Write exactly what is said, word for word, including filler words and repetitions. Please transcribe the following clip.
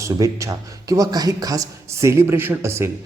शुभेच्छा किंवा काही खास सेलिब्रेशन असेल.